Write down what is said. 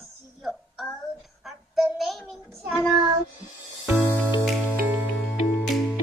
See you all at the naming channel.